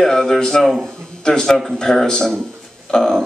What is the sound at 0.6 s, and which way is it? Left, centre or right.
Speech, centre.